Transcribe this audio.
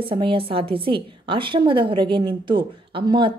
ಸಮಯ ಸಾಧಿಸಿ ಆಶ್ರಮದ ಹೊರಗೆ ನಿಂತು ಅಮ್ಮ.